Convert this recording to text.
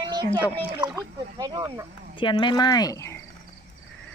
เทียนตก อยู่ที่จุดไปนู่นน่ะ เทียนไม่ไหม้